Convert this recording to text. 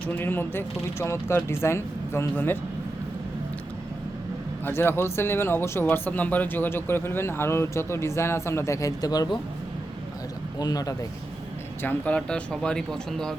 চুনরির মধ্যে খুবই চমৎকার ডিজাইন জমজমের। আর যারা হোলসেল নেবেন অবশ্যই হোয়াটসঅ্যাপ নাম্বারে যোগাযোগ করে ফেলবেন, আরও যত ডিজাইন আছে আমরা দেখাই দিতে পারবো। আর অন্যটা দেখি, জাম কালারটা সবারই পছন্দ হবে।